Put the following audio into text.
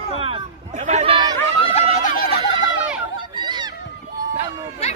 Давай, давай!